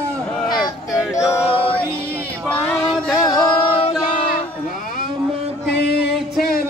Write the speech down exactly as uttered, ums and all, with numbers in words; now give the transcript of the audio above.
भक्त डोरी बांध हो जा। राम के चरण।